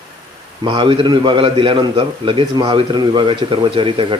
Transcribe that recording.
महावितरण विभागाला दिल्यानंतर लगेच महावितरण विभागाचे कर्मचारी त्या.